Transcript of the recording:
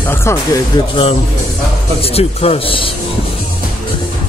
I can't get a good, it's too close.